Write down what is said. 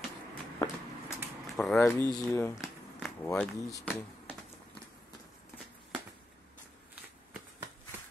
Провизию, водички.